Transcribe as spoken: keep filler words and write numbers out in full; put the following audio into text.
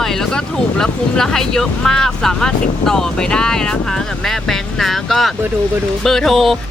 อยแล้วก็ถูกและคุ้มและให้เยอะมากสามารถติดต่อไปได้นะคะ กับแม่แบงค์นะก็ เบอร์โทรเบอร์โทร เบอร์โทร